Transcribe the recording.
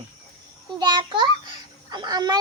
দেখো আমার।